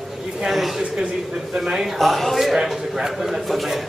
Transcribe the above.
You can, it's just because the main part is scramble to grab them, that's the main.